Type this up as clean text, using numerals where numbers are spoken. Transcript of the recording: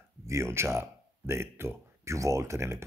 Vi ho già detto più volte nelle